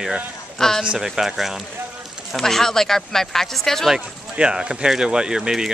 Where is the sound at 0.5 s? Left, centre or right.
Centre.